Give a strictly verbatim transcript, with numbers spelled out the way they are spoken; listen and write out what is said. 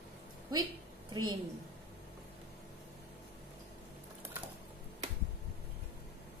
Whipped cream.